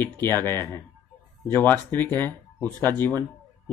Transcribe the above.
किया गया है। जो वास्तविक है उसका जीवन।